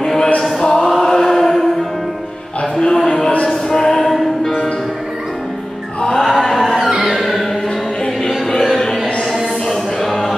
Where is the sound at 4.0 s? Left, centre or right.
Centre.